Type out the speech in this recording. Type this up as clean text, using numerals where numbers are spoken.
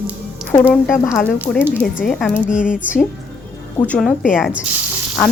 ফোড়নটা ভালো করে ভেজে আমি দিয়ে দিচ্ছি কুচনো পেঁয়াজ। আমি।